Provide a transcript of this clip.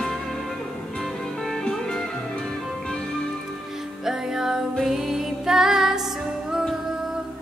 ပဂၤဝံသးစူၤ.